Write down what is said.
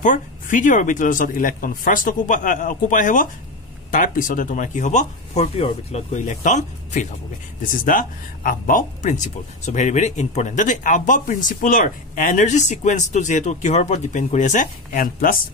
4 3d অৰবিটেলছত electron first occupy হ'ব, তাৰ পিছতে তোমাৰ কি হ'ব? 4p অৰবিটেলত গৈ ইলেক্ট্ৰন ফিল হ'বগৈ। This is the Aufbau principle. So very very important. যাতে আফবাউ প্ৰিন্সিপলৰ এনাৰ্জি চিকুৱেঞ্চটো যিহেতু কিহৰ ওপৰত ডিপেণ্ড কৰি আছে? N plus.